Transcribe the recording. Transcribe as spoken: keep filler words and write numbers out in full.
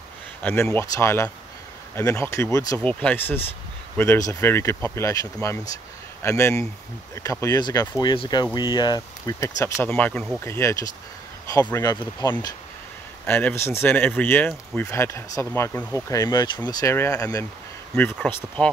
And then Wat Tyler, and then Hockley Woods of all places, where there is a very good population at the moment. And then a couple of years ago, four years ago, we, uh, we picked up southern migrant hawker here, just hovering over the pond. And ever since then, every year, we've had southern migrant hawker emerge from this area and then move across the park.